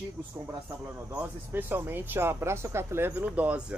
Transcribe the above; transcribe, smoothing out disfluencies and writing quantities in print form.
Com Brassavola nodosa, especialmente a Brassocattleya veludosa.